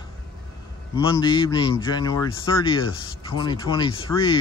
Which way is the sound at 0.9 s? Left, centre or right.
Centre.